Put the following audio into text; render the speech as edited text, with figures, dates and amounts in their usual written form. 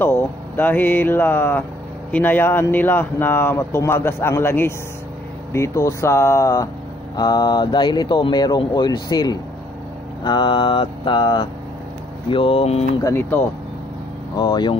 Dahil hinayaan nila na tumagas ang langis dito sa dahil ito merong oil seal at yung ganito, oh, yung